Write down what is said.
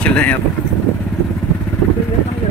चल रहे हैं अब।